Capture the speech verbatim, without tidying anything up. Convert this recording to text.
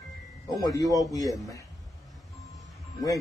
O nwere ihe ọgwụ ya eme nwee.